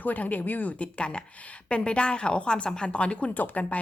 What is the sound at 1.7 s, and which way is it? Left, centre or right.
A woman's voice, left.